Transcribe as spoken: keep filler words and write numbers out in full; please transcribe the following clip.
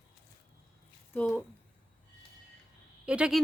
তো এটা কিন্তু।